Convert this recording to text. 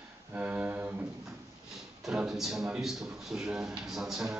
Tradycjonalistów, którzy za cenę